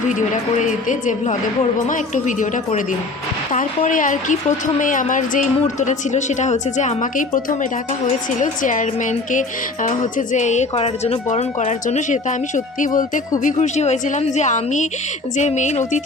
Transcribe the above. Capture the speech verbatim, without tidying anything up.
ভিডিওটা করে দিতে, যে ভ্লগে ভরবো মা, একটু ভিডিওটা করে দিন। তারপরে আর কি প্রথমে আমার যেই মুহূর্তটা ছিল সেটা হচ্ছে যে আমাকেই প্রথমে ডাকা হয়েছিল চেয়ারম্যানকে হচ্ছে যে ইয়ে করার জন্য, বরণ করার জন্য। সেটা আমি সত্যি বলতে খুবই খুশি হয়েছিলাম যে আমি যে মেইন অতিথি।